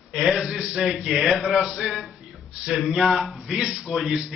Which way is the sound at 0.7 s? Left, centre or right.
Centre.